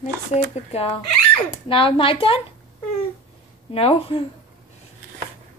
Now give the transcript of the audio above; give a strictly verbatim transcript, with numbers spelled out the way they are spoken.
Mix it, good girl. Now my turn? No?